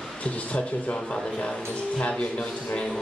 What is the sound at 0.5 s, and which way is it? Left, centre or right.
Speech, left.